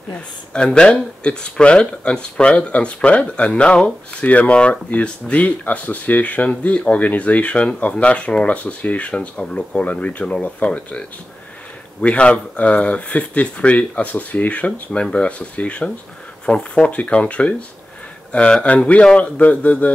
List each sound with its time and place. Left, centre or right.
0.1 s speech: centre